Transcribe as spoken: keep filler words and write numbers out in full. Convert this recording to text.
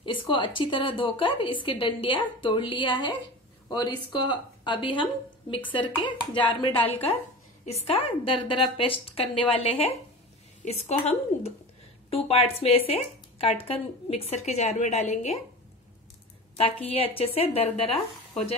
इसको अच्छी तरह धोकर इसके डंडियां तोड़ लिया है और इसको अभी हम मिक्सर के जार में डालकर इसका दरदरा पेस्ट करने वाले हैं। इसको हम टू पार्ट्स में ऐसे काटकर मिक्सर के जार में डालेंगे ताकि ये अच्छे से दरदरा हो जाए।